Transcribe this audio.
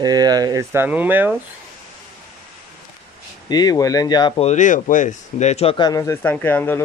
Están húmedos y huelen ya podrido, pues. De hecho acá no se están quedando los